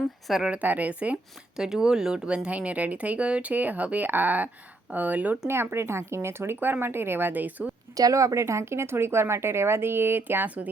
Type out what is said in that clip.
સરળતા રહેશે. તો જુઓ, લોટ બંધાઈને રેડી થઈ ગયો છે. હવે આ લોટને આપણે ઢાંકીને થોડીક વાર માટે રહેવા દઈશું. ચાલો, આપણે ઢાંકીને થોડીક વાર માટે રહેવા દઈએ. ત્યાં સુધી.